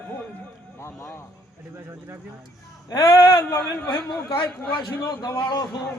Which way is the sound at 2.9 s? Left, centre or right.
Left.